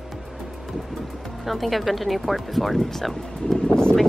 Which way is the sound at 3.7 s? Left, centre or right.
Left.